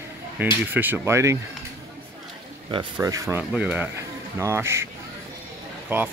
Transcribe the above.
Energy efficient lighting. That fresh front. Look at that. Nosh. Coffee.